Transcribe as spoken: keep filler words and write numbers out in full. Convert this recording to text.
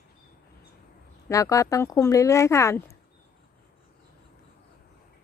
แล้วก็ต้องคุมเรื่อยๆค่ะ